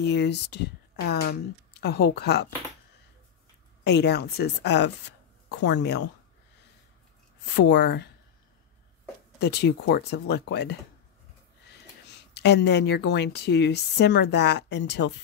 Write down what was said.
Used a whole cup, 8 ounces of cornmeal for the 2 quarts of liquid. And then you're going to simmer that until